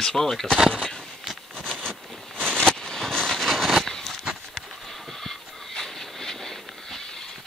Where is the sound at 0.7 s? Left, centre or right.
Left.